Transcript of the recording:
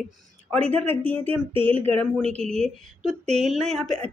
और इधर रख दिए थे हम तेल गर्म होने के लिए। तो तेल ना यहाँ पे।